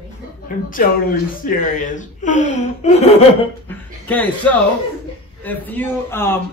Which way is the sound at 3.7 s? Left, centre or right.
Centre.